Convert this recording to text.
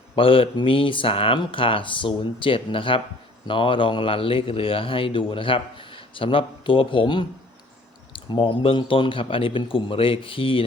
เปิดมี 3 ขาด 07 นะครับเนาะลองรันเลขเรือให้ดูนะครับสำหรับตัวผม มองเบื้องต้นครับ อันนี้เป็นกลุ่มเลขคี่